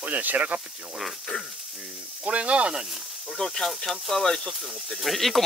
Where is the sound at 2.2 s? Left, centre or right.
Right.